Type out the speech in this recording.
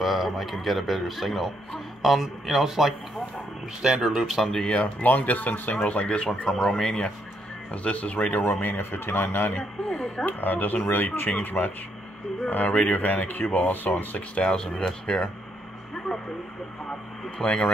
I can get a better signal. On, you know, it's like standard loops on the long distance signals like this one from Romania, as this is Radio Romania 5990. Doesn't really change much. Radio Havana Cuba also on 6000 just here. Playing around.